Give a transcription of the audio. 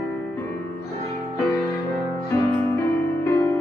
(no speech)